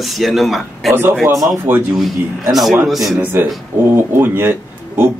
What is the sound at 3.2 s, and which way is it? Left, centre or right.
Speech, right.